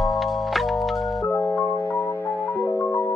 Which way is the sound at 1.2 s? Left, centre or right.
Left.